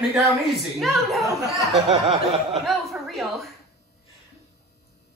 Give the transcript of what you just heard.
Me down easy. No, no. No, for real.